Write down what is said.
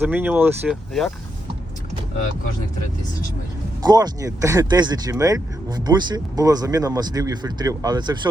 Замінювалися як? Кожних 3000 миль. Кожні 3000 миль в бусі була заміна маслів і фільтрів. Але це все.